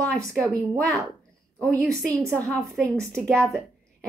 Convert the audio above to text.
Life's going well, or you seem to have things together.